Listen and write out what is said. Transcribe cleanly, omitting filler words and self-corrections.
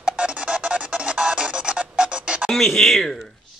Come here.